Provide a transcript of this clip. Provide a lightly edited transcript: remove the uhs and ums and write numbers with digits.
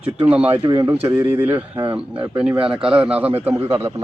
ചുറ്റും നന്നായിട്ട് വീണ്ടും ചെറിയ രീതിയിൽ ഇപ്പം ഇനി വേനൽക്കാലം വരുന്ന ആ സമയത്ത് നമുക്ക് കടലപ്പിണ്ണാക്ക്.